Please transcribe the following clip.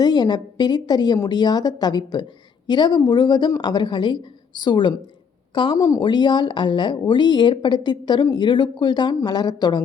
எனப் பிரித்தறிய முடியாத தவிப்பு இரவு முழுவதும் அவர்களைச் சூழும். காமம் ஒளியால் அல்ல, ஒளி ஏற்படுத்தித் தரும் இருளுக்குள்தான் மலரத் தொடங்கும்.